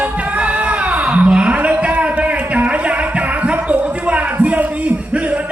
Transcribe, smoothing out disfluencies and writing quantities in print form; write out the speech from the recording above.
จ้า มาแล้วจ้าแม่จ๋ายายจ๋าครับดูที่ว่าเที่ยวนี้เหลือ